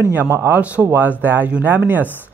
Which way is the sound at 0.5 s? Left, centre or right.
Centre.